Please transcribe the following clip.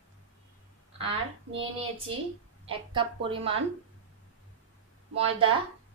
আর নিয়ে নিয়েছি 1 কাপ পরিমাণ ময়দা।